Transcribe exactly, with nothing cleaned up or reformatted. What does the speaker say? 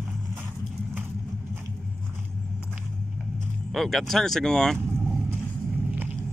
Oh, got the turn signal on.